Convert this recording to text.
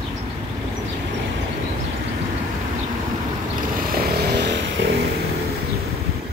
(no speech)